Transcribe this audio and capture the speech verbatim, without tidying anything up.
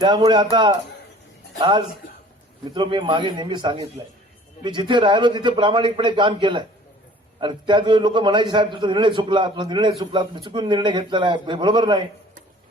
त्यामुळे आता आज मित्र, मी मागे नेहमी सांगितलंय, मी जिथे राहिलो तिथे प्रामाणिकपणे काम केलंय. आणि त्याच वेळी लोक म्हणायचे, साहेब, तुमचा निर्णय चुकला, तुमचा निर्णय चुकला, तुम्ही चुकून निर्णय घेतलेला आहे, हे बरोबर नाही.